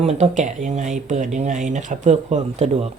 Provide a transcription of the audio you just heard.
มันต้องแกะยังไงเปิดยังไงนะครับ เพื่อความสะดวก